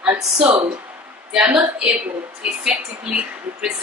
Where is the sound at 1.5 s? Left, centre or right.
Centre.